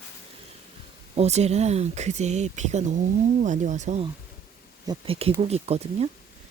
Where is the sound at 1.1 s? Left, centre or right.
Right.